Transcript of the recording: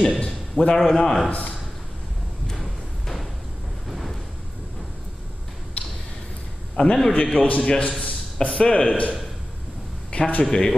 It with our own eyes. And then Rudyard Gold suggests a third category,